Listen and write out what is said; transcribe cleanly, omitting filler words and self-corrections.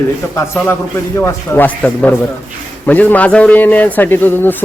तर 5-6 लाख रुपये तिचे वाचतात. वाचतात, बरोबर. म्हणजेच माझ्यावर येण्यासाठी तो.